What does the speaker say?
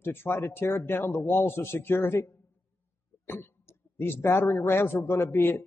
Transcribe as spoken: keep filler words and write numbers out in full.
to try to tear down the walls of security. These battering rams were going to be